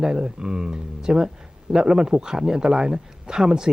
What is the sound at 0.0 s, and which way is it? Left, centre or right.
Speech, right.